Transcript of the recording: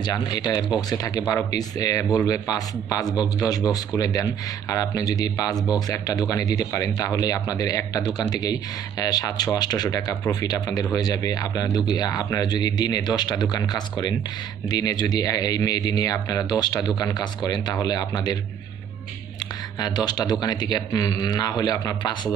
যান, এটা বক্সে থাকে 12 পিস, বলবে 5 বক্স 10 বক্স করে দেন। আর আপনি যদি 5 বক্স একটা দোকানে দিতে পারেন তাহলে আপনাদের একটা দোকান থেকেই 700-800 টাকা প্রফিট আপনাদের হয়ে যাবে। আপনারা যদি দিনে 10টা দোকান কাজ করেন, দিনে যদি এই মেহেদি নিয়ে আপনারা 10টা দোকান কাজ করেন, তাহলে আপনাদের 10টা দোকানে থেকে না হলে আপনার 5,000।